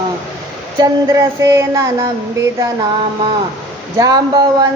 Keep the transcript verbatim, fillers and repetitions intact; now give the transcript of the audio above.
ಚಂದ್ರಸೇನ ನಂಬಿದ ನಾಮ ಜಾಂಬವಂತ.